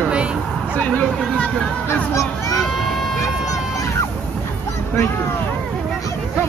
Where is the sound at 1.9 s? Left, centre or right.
Left.